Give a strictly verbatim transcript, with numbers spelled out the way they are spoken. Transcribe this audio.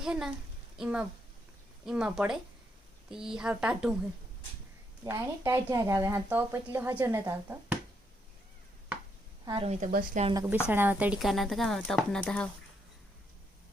હે ને એમાં એમાં પડે તો એ હાવ ટાઢું હે, એટલે આને ટાઢા જ આવે. હા, તપ એટલો હાજર નથી આવતો. સારું, એ તો બસ લાવના બિસાણા તડકાના તો કામ તપના તો હાવ.